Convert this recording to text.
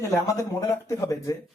আমাদের মনে রাখতে হবে যে